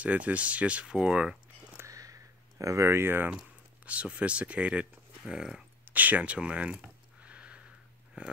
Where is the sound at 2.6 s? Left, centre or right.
Right.